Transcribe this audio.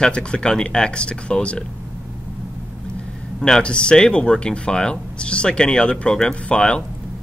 Have to click on the X to close it. Now to save a working file, it's just like any other program, File,